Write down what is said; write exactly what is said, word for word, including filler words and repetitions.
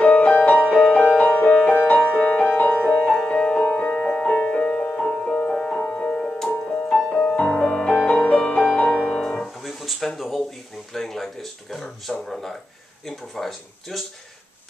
And we could spend the whole evening playing like this together, Sandra and I, improvising. Just.